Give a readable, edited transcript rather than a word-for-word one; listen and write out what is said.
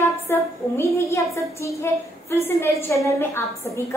आप सब? उम्मीद है कि आप सब ठीक है। फिर से मेरे चैनल में आप सभी का।